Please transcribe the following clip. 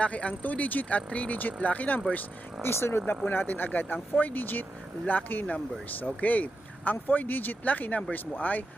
Lucky ang 2-digit at 3-digit lucky numbers. Isunod na po natin agad ang 4-digit lucky numbers. Okay. Ang 4-digit lucky numbers mo ay